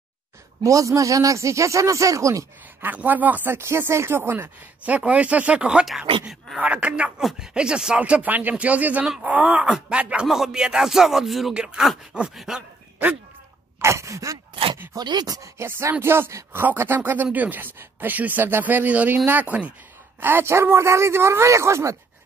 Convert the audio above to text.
باز مژنک سی چه چنه سیل کنی؟ اخبار واخسر کیه سیل تو کنه؟ سه کو، ایسه سه کو خود. مارکدم. هیچ سالتو پنج امتیازی زنم. بدبخت، ما خود بیا دستا واد زورو گیرم. هوریت، یه 3 امتیاز، خاکتم کردم 2 امتیاز. پشوی سر دفعه ریداری نکنی. چر مرده ریدی ولی خوش مد.